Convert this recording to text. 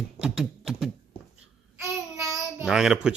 Now I'm going to put